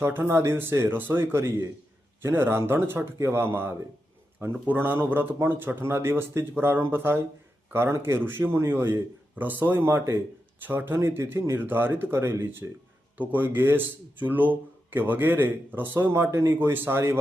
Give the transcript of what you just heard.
છઠના દિવસે રસોઈ કરીએ, જેને રાંધણ છઠ કહેવામાં આવે. અન્નપૂર્ણાનું વ્રત પણ છઠના દિવસથી જ પ્રારંભ થાય, કારણ કે ઋષિમુનિઓએ રસોઈ માટે છઠની તિથિ નિર્ધારિત કરેલી છે. તો કોઈ ગેસ, ચૂલો કે વગેરે રસોઈ માટેની કોઈ સારી